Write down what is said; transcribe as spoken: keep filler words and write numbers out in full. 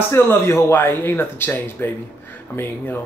I still love you, Hawaii. Ain't nothing changed, baby. I mean, you know.